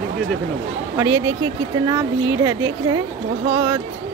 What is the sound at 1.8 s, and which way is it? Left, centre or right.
Speech, centre.